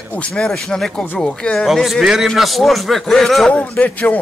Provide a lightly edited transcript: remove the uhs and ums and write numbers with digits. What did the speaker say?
Usmeriš na nekog drugog. Pa usmjerim na službe koje rade. Reći on.